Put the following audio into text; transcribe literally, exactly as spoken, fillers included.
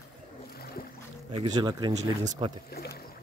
Ai grijă la crengile din spate.